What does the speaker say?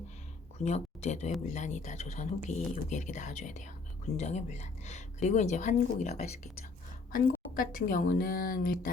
군역제도의 문란이다. 조선 후기 요게 이렇게 나와줘야 돼요. 군정의 문란. 그리고 이제 환국이라고 할 수 있겠죠. 환국 같은 경우는 일단